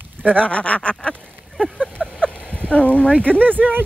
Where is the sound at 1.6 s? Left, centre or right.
Left.